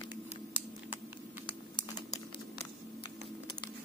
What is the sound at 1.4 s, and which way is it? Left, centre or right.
Typing, centre.